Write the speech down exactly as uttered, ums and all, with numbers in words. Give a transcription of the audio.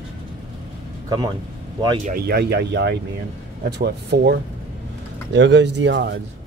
Come on. Why, yeah, yeah, yeah, yeah, man. That's what, four? There goes the odds.